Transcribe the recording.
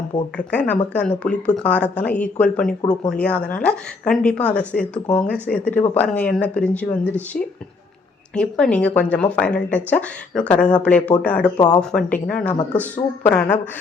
போட்டிருக்கேன். நமக்கு அந்த புளிப்பு காரத்தெல்லாம் ஈக்குவல் பண்ணி கொடுக்கும் இல்லையா, அதனால் கண்டிப்பாக அதை சேர்த்துக்கோங்க. சேர்த்துட்டு இப்போ பாருங்கள், எண்ணெய் பிரிஞ்சு வந்துடுச்சு. இப்போ நீங்கள் கொஞ்சமாக ஃபைனல் டச்சாக கருவேப்பிலையை போட்டு அடுப்பு ஆஃப் பண்ணிட்டீங்கன்னா நமக்கு சூப்பரான